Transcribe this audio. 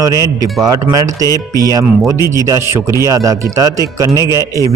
होरें डिपार्टमेंट ते पीएम मोदी जी दा शुक्रिया अदा कीता ते कन्नै गै एह्।